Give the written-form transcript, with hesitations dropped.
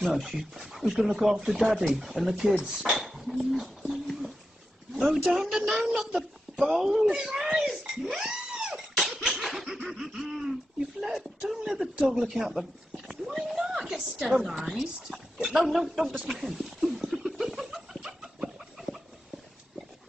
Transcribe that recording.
No, who's going to look after Daddy and the kids? No, don't, no, not the bowl. You've let, don't let the dog look out the... Why not get sterilised? No, no, no, that's my hand.